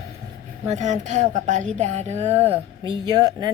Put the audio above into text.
มาทานข้าวกับปาลิดาเด้อ มีเยอะนะ